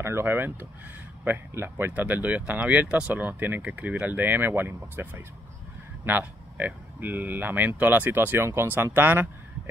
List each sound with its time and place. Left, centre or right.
0.0 s speech: right